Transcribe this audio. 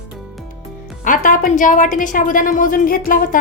आता आपण ज्या वाटीने साबुदाणा मोजून घेतला होता.